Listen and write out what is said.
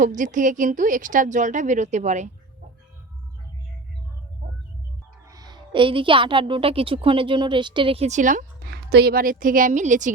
সবজির থেকে কিন্তু এক্সট্রা জলটা বেরোতে পারে। এইদিকে আটার ডোটা কিছুক্ষণের জন্য রেস্টে রেখেছিলাম। তো এবার এর থেকে আমি লেচি।